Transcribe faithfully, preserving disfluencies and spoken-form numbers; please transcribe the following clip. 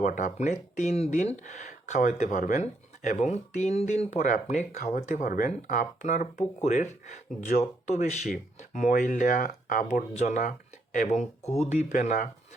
খাবারটা আপনি তিন দিন খাওয়াইতে পারবেন এবং তিন দিন পরে আপনি খাওয়াতে পারবেন আপনার পুকুরের যত বেশি ময়লা আবর্জনা এবং খুদি পেনা।